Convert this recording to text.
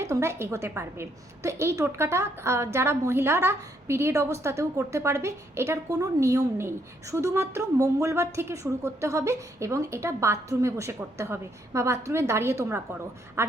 তোমরা এগোতে পারবে। তো এই টোটকাটা যারা মহিলারা পিরিয়ড অবস্থাতেও করতে পারবে, এটার কোনো নিয়ম নেই। শুধুমাত্র মঙ্গলবার থেকে শুরু করতে হবে এবং এটা বাথরুমে বসে করতে হবে বা বাথরুমে দাঁড়িয়ে তোমরা করো। আর